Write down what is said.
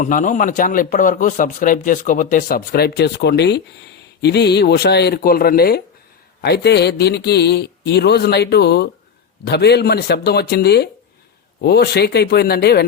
మన ఛానల్ ఇప్పటి వరకు సబ్స్క్రైబ్ చేసుకోకపోతే సబ్స్క్రైబ్ చేసుకోండి. ఇది ఉషా ఎయిర్ కూలర్ అండి. అయితే దీనికి ఈ రోజు నైటు దబేల్మని శబ్దం వచ్చింది. ఓ షేక్ అయిపోయిందండి.